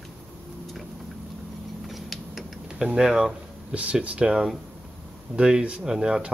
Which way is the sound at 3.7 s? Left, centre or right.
Right.